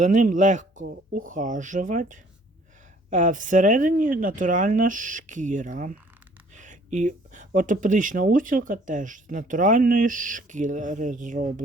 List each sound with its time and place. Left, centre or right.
0.0 s speech: right